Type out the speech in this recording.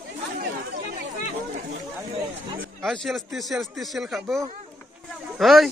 Hai, sel, stay sel, stay sel ka·bo. Hai.